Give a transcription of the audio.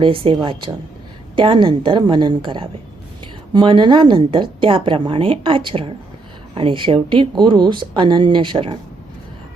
थोडेसे वाचन, त्यानंतर मनन करावे. मननानंतर त्याप्रमाणे आचरण आणि शेवटी गुरुस अनन्य शरण.